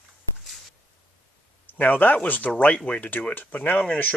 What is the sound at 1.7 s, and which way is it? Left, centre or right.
Speech, left.